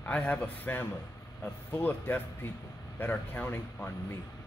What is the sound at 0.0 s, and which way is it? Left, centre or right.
Speech, centre.